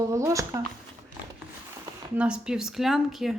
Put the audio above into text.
Ложка на пів склянки.